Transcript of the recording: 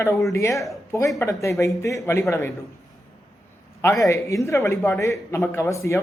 கடவுளுடைய புகைப்படத்தை வைத்து வழிபட வேண்டும். ஆக இந்திர வழிபாடு நமக்கு அவசியம்.